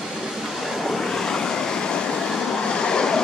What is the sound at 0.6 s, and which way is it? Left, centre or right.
Train, centre.